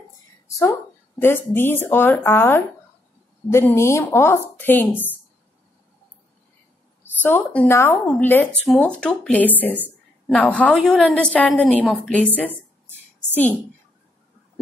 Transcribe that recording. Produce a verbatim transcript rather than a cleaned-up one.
So this, these are, are the name of things. So now let's move to places. Now how you will understand the name of places? See,